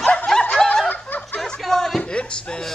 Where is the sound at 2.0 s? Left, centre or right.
Centre.